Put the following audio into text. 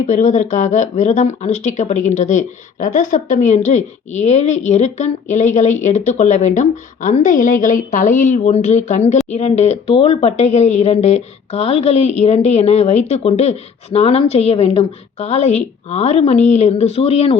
பெறுவதற்காக விரதம் அனுஷ்டிக்கப்படுகின்றது. ரத சப்தமி அன்று 7 எருக்கன் இலைகளை எடுத்துக்கொள்ள வேண்டும். அந்த இலைகளை தலையில் 1, கண்கள் 2, தோள் பட்டைகளில் 2, கால்களில் 2 என வைத்துக்கொண்டு ஸ்நானம் செய்ய வேண்டும். காலை 6 மணியிலிருந்து சூரியன்.